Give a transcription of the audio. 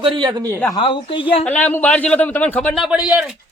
કર્યું યાર તમે? એટલે હા, હું કઈ ગયા? એટલે હું બહાર ગયેલો, તમને ખબર ના પડી યાર.